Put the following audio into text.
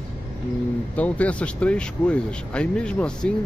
Então tem essas três coisas. Aí mesmo assim.